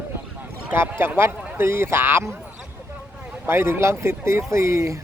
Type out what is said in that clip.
กลับจากวัดตี 3ไปถึงรังสิตตี 4